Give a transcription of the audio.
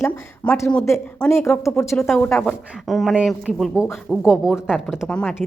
মাটির মধ্যে অনেক রক্ত পড়ছিল, তা ওটা আবার মানে কি বলবো, গোবর, তারপরে তোমার মাটি।